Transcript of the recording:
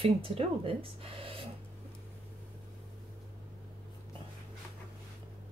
Thing to do this.